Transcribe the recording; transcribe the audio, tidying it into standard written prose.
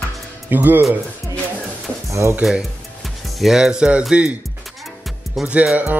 You good? Yeah. Okay. Yes, sir. Z. Come tell.